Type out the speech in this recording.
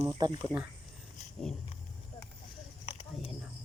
Nakalimutan ko na. Ayan. Ayan.